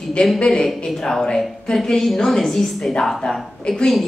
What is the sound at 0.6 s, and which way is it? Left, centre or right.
Speech, centre.